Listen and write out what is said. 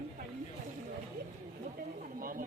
10 నుంచి 15 వరకు బుట్టల్ని మనం.